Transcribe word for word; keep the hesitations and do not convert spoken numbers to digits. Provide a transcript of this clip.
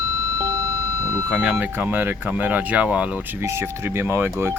Uruchamiamy kamerę, kamera działa, ale oczywiście w trybie małego ekranu.